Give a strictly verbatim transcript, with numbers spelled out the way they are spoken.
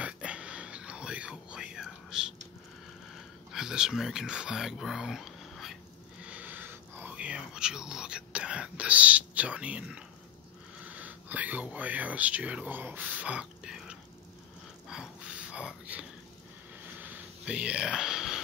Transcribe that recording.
The Lego White House. Look at this American flag, bro. Oh yeah, would you look at that? The stunning Lego White House, dude. Oh fuck, dude. Oh fuck. But yeah.